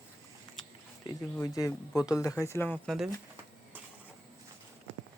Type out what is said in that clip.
এই যে ওই যে বোতল দেখাইছিলাম আপনাদের।